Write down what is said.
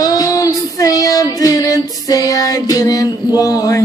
Don't say I didn't, say I didn't warn.